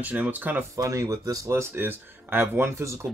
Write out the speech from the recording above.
And what's kind of funny with this list is I have one physical